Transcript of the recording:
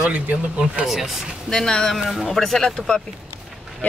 Estaba limpiando con Gracias. De nada, mi amor. Ofrécela a tu papi.